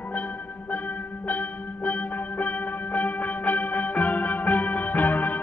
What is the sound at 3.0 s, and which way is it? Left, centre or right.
Music, left.